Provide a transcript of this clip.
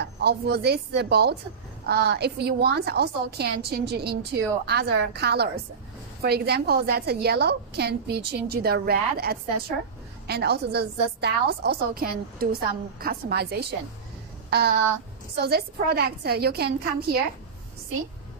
Of this boat, if you want, also can change it into other colors. For example, that yellow can be changed to red, etc. And also the styles also can do some customization. So this product, you can come here, see?